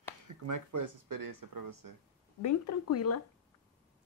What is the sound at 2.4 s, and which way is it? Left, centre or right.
Speech, left.